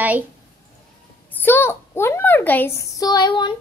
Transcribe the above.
So one more guys. So I want